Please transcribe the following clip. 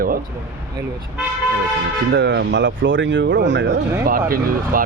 Elevation. కింద మళ్ళీ flooring కూడా ఉన్నాయి కదా? పార్కింగ్.